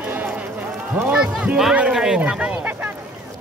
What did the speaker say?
Мамиргаи тамом.